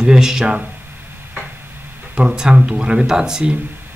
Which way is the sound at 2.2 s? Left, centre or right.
Centre.